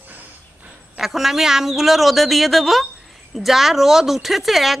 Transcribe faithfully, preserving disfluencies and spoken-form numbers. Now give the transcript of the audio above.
এখন আমি আমগুলো রোদে দিয়ে দেব। যা রোদ উঠেছে।